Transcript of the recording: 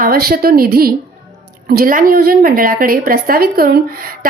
अवश्य तो निधी जिल्हा नियोजन मंडळाकडे प्रस्तावित करून.